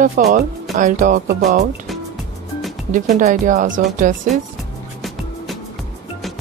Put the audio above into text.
Of all, I'll talk about different ideas of dresses.